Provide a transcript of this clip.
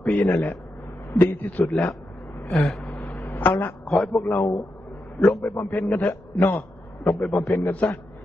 ปีนั่นแหละ ดีที่สุดแล้ว เอาละขอให้พวกเรา ลงไปบำเพ็ญกันเถอะเนาะลงไปบำเพ็ญกันซะ